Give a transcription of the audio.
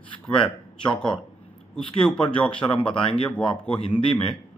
Square, चौकोर। उसके ऊपर जो अक्षर हम बताएंगे वो आपको हिंदी में।